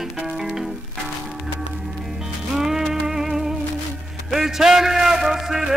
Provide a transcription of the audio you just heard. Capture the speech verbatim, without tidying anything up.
Mm, they tell me of a city.